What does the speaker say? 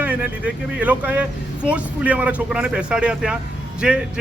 એને લીધે કે ભાઈ, એ લોકોએ ફોર્સફુલી અમારા છોકરાને બેસાડ્યા ત્યાં જે.